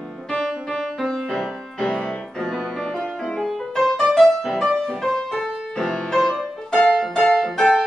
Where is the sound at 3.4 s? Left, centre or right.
Centre.